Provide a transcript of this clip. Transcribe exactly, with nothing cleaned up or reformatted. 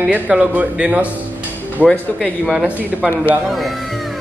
Lihat kalau gue Denos goes tuh kayak gimana sih depan belakang ya.